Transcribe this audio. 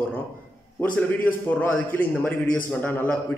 போடுறோம். ஒரு சில வீடியோஸ் போடுறோம், அது கீழே இந்த மாதிரி வீடியோஸ் வேண்டாம், நல்லா.